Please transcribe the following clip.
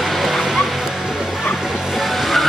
(no speech)